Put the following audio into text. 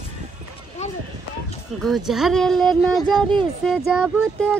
गुजरले नजरी से जब ते।